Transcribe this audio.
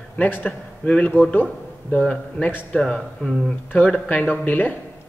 Next we will go to the next third kind of delay.